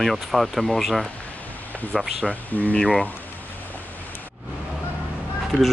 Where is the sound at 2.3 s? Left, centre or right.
Left.